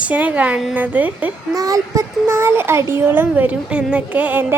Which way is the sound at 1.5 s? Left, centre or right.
Right.